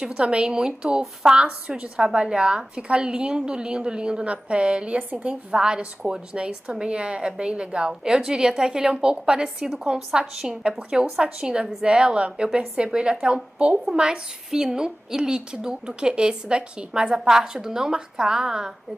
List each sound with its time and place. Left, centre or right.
0.1 s a woman's voice: right